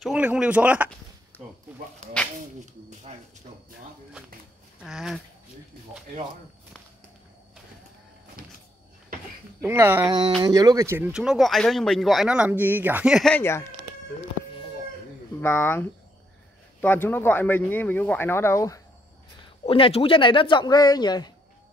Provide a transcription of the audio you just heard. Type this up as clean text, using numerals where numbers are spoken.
Chú cũng không lưu số đó. À. Đúng là nhiều lúc cái chuyện chúng nó gọi thôi nhưng mình gọi nó làm gì kiểu như thế nhỉ? Vâng. Toàn chúng nó gọi mình ấy, mình có gọi nó đâu. Ô, nhà chú trên này đất rộng ghê nhỉ?